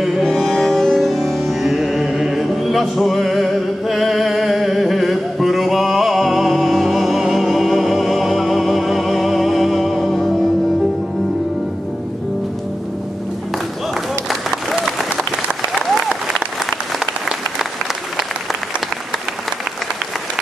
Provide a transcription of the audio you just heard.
Quieren la suerte probar.